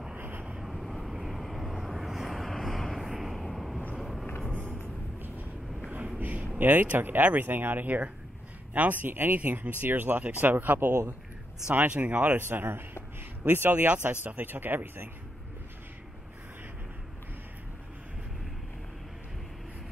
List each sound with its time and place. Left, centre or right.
0.6 s vehicle: centre
6.1 s a sound: right
6.6 s speech: right
10.9 s a man's voice: right
11.9 s speech: right
12.4 s speech: right
13.7 s speech: right
14.2 s speech: right